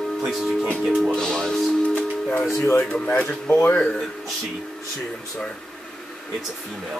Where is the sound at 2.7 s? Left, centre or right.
Left.